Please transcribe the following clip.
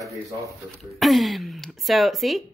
Days off for free. So, see?